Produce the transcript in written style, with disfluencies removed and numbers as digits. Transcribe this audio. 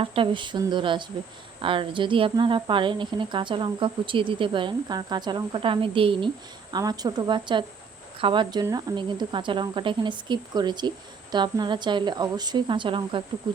কালারটা বেশ সুন্দর আসবে। আর যদি আপনারা পারেন এখানে কাঁচা লঙ্কা কুচিয়ে দিতে পারেন, কারণ কাঁচা লঙ্কাটা আমি দেইনি আমার ছোটো বাচ্চা খাওয়ার জন্য, আমি কিন্তু কাঁচা লঙ্কাটা এখানে স্কিপ করেছি। তো আপনারা চাইলে অবশ্যই কাঁচা লঙ্কা একটু।